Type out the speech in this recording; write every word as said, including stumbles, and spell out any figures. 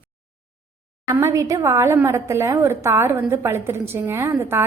நம்ம வீட்டு வாழை மரத்தில் ஒரு தார் வந்து பழுத்துருந்துச்சுங்க. அந்த தார்.